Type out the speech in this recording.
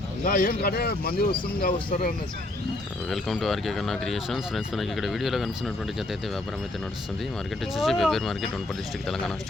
ఇంకా ఏం కాడే మంది వస్తుంది, వస్తారు అనేసి. Welcome to RK Kanna creations. Friends, మనకి ఇక్కడ వీడియోలో కనిపిస్తున్నటువంటి జత అయితే వ్యాపారం అయితే నడుస్తుంది. మార్కెట్ వచ్చేసి Pebbair market, Wanaparthy district, Telangana state.